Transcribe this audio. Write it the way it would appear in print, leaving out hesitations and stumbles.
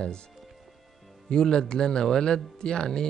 هذا. يولد لنا ولد يعني.